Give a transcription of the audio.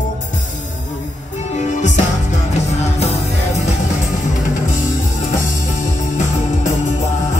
The sun's gonna shine on everything.